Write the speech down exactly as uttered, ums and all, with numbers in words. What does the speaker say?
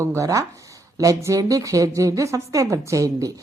గోంగూర. Like చేయండి, share చేయండి, subscribe చేయండి.